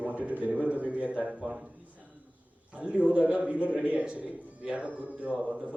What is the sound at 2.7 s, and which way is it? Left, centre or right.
A man's voice, right.